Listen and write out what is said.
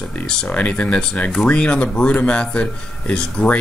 Of these. So anything that's in a green on the Baruda method is great.